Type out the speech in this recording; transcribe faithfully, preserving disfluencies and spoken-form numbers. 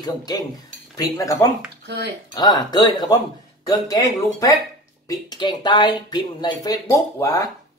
เครื่องแกงพริกนะครับผม เคย อ่าเคยนะครับผมเครื่องแกงลุงเพชรพริกแกงใต้พิมพ์ใน เฟซบุ๊กว่า